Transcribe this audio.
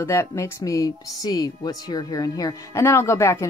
That makes me see what's here, here, and here. And then I'll go back in.